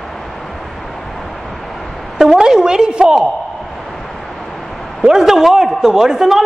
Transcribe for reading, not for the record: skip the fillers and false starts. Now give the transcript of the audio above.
Then what are you waiting for? What is the word? The word is the knowledge.